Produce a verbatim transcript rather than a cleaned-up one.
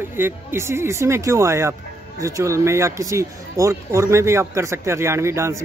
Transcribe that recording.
एक इसी इसी में क्यों आए आप रिचुअल में, या किसी और और में भी आप कर सकते हैं, हरियाणवी डांस?